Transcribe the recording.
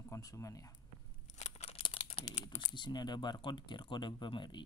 Konsumen ya. Oke, terus di sini ada barcode, QR code BPOM RI.